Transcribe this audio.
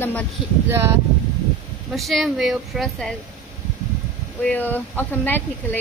The machine will automatically.